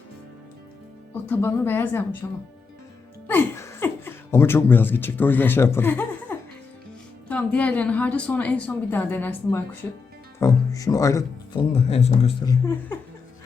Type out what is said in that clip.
O tabanı beyaz yapmış ama. Ama çok beyaz gidecekti. O yüzden şey yapmadım. Tamam, diğerlerini harca, sonra en son bir daha denersin baykuşu. Tamam, şunu ayrı tutalım da en son gösteririm.